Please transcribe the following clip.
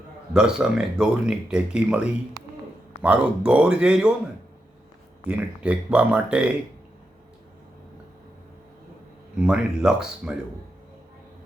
દસમે દોરની techie મળી. મારો દોર જે રહ્યો ને, એને ટેકવા માટે મને લક્ષ મળ્યું.